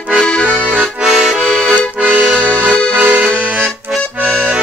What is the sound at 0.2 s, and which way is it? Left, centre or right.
Accordion, left.